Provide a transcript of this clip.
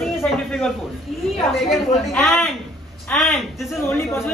Centrifugal force. And this is only possible.